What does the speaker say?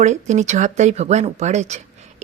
પડે તેની જવાબદારી ભગવાન ઉપાડે છે.